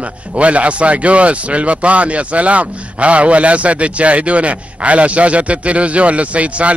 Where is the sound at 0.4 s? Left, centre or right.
Right.